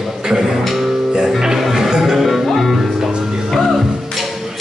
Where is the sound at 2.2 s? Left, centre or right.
Centre.